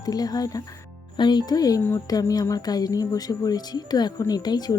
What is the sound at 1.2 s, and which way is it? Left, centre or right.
A woman's voice, left.